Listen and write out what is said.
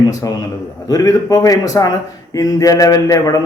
Famous ആവുന്നുള്ളത്. അതൊരുവിധം ഇപ്പോൾ famous ആണ്. India ലെവലിൽ എവിടെ.